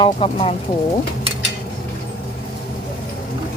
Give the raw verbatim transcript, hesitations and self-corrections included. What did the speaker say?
กับมันโถ